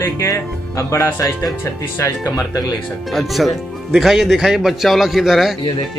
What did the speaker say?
लेके अब बड़ा साइज तक 36 साइज कमर तक ले सकते हैं। अच्छा दिखाइए दिखाइए, बच्चा वाला किधर है? ये देखिए।